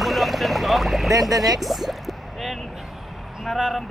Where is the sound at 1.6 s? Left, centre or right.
Centre.